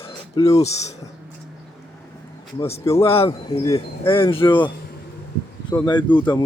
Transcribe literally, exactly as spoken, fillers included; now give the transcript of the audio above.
Плюс Моспилан или Энджио, что найду там.